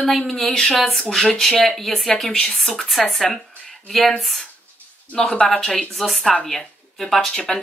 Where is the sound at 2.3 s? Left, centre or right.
Centre.